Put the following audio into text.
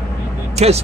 Kes.